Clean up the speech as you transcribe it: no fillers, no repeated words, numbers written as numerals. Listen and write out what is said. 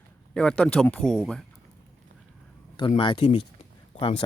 เรียกว่าต้นชมพูไหม ต้นไม้ที่มีความ